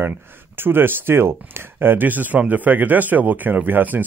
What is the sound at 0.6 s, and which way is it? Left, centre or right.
Speech, right.